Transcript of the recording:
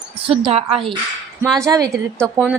सुद्धा आहे. माझ्या व्यतिरिक्त कोण.